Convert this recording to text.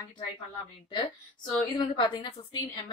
Try பண்ணலாம் அப்படின்ட்டு. So இது வந்து பார்த்தீங்கன்னா 15 ml.